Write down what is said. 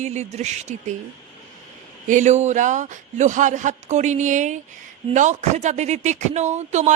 দৃষ্টিতে। এলো ওরা লোহার হাতকড়ি নিয়ে, নখ যাদের তীক্ষ্ণ তোমার।